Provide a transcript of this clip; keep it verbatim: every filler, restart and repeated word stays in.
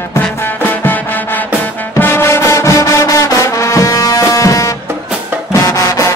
(no speech)